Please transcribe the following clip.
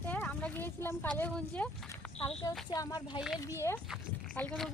আমরা গিয়েছিলাম কালিয়াগঞ্জে। কালকে হচ্ছে আমার ভাইয়ের বিয়ে, কালকে।